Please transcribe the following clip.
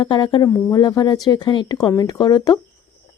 কারা কারা মোমো লাভার আছো এখানে একটু কমেন্ট করো তো।